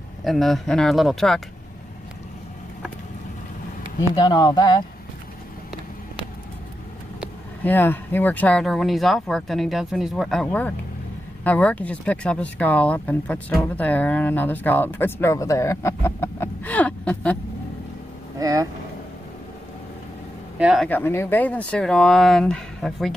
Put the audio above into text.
In our little truck. He done all that. Yeah, he works harder when he's off work than he does when he's at work. At work, he just picks up a scallop and puts it over there, and another scallop puts it over there. Yeah. Yeah, I got my new bathing suit on. If we